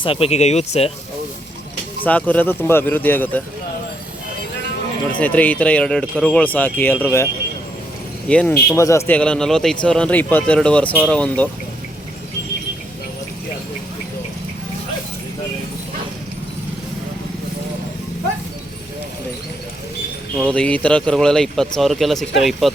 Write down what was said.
ಸಾಕ್ಬೇಕೀಗ ಯೂತ್ಸೆ ಸಾಕಿರೋದು ತುಂಬ ಅಭಿವೃದ್ಧಿ ಆಗುತ್ತೆ. ನೋಡಿ ಸ್ನೇಹಿತರೆ, ಈ ಥರ ಎರಡೆರಡು ಕರುಗಳು ಸಾಕಿ ಎಲ್ರೂ. ಏನು ತುಂಬ ಜಾಸ್ತಿ ಆಗಲ್ಲ. 45,000 ಅಂದರೆ 22,500 ಒಂದು. ನೋಡೋದು, ಈ ಥರ ಕರುಗಳೆಲ್ಲ 20,000ಕ್ಕೆಲ್ಲ ಸಿಗ್ತವೆ. 20.